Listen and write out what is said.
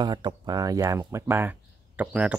Trục dài 1m3, trục.